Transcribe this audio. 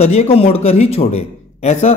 सरिये को मोड़कर ही छोड़े, ऐसा।